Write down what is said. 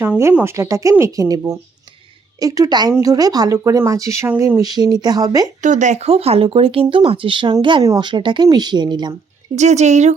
সঙ্গে মশলাটাকে মেখে নেব। একটু টাইম ধরে ভালো করে মাছের সঙ্গে মিশিয়ে নিতে হবে। তো দেখো, ভালো করে কিন্তু মাছের সঙ্গে আমি মশলাটাকে মিশিয়ে নিলাম। যে যেই।